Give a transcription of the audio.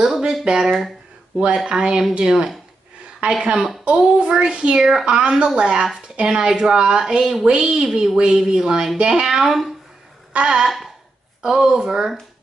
Little bit better what I am doing. I come over here on the left and I draw a wavy, wavy line down, up, over.